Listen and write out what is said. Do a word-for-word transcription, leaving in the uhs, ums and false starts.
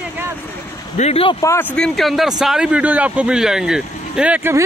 Video पांच दिन के अंदर सारी वीडियो आपको मिल जाएंगे, एक भी।